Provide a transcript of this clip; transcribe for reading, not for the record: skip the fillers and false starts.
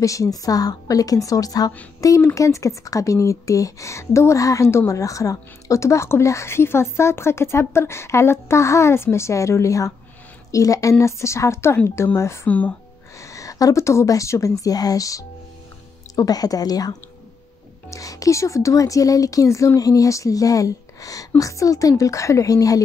باش ينساها، ولكن صورتها دايما كانت كتبقى بين يديه. دورها عنده مرة أخرى وطبع قبله خفيفة صادقة كتعبر على طهارة مشاعره لها، إلى ان استشعر طعم الدموع في فمه. ربط غباشته بانزعاج وبعد عليها، كيشوف الدموع ديالها اللي كينزلوا من عينيها شلال مختلطين بالكحول وعينيها اللي.